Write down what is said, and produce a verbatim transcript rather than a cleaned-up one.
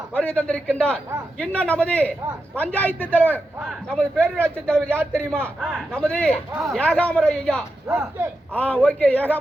வருகை தந்திருக்கின்றார். இன்னும் நமது பஞ்சாயத்து தலைவர், நமது பேரூராட்சி தலைவர் யார் தெரியுமா? நமது ஏகாம்பர ஐயா. ஆ ஓகே, ஏகா.